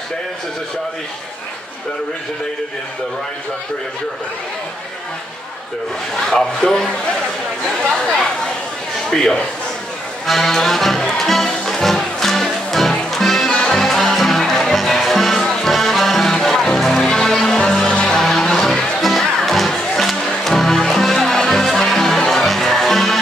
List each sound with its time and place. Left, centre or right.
6.1 s speech: centre
9.1 s speech: centre
10.2 s music: centre
13.5 s music: centre
13.7 s music: centre